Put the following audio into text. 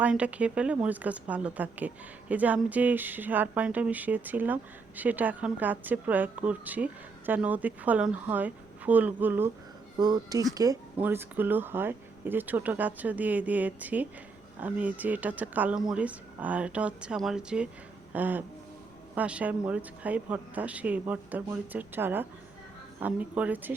পানিটা খেয়ে ফেলে মরিচ গাছ ভালো থাকে। এই যে আমি যে সার পানিটা মিশিয়েছিলাম সেটা এখন গাছে প্রয়োগ করছি, যেন অধিক ফলন হয়, ফুলগুলো টিকে মরিচগুলো হয়। এই যে ছোট গাছও দিয়ে দিয়েছি আমি। যে এটা হচ্ছে কালো মরিচ, আর এটা হচ্ছে আমার যে বাসায় মরিচ খাই ভর্তা, সেই ভর্তার মরিচের চারা আমি করেছি।